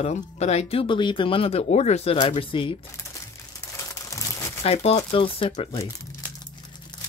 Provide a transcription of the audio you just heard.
But I do believe in one of the orders that I received, I bought those separately.